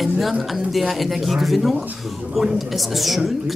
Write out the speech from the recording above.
Ändern an der Energiegewinnung. Und es ist schön.